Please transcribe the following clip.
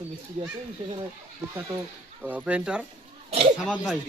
মিস্ত্রি আছে, সেখানে বিখ্যাত পেন্টার সামাদ ভাই।